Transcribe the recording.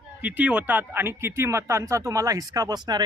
किती होतात आणि किती मतांचा तुम्हाला हिसका बसणार आहे?